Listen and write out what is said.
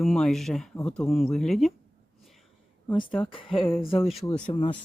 В майже готовому вигляді. Ось так. Залишилося в нас.